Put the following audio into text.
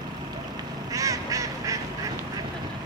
(no speech)